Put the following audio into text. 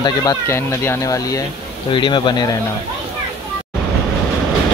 के बाद कैन नदी आने वाली है, तो वीडियो में बने रहना।